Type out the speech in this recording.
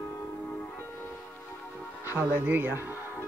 Hallelujah.